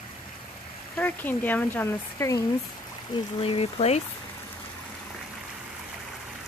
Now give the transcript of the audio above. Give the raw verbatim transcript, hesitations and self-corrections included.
Hurricane damage on the screens, easily replaced.